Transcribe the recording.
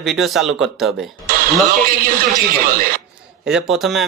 Video চালু করতে হবে। লোকে কিন্তু ঠিকই বলে। এই যে প্রথমে।